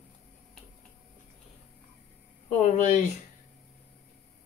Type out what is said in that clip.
Probably.